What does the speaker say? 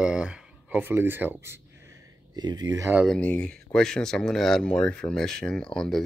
Hopefully this helps. If you have any questions, I'm going to add more information on the